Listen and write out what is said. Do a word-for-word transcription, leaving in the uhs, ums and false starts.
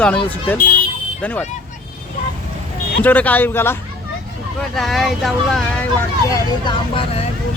जाणवू शकतील. धन्यवाद. तुमच्याकडे काय आहे विकायला? सुकट आहे, जावला आहे, वाटते आहे, जांभार आहे.